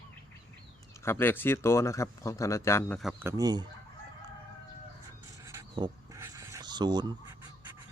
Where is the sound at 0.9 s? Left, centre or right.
Centre.